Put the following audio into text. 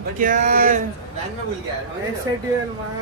क्या? वैन में भूल गया।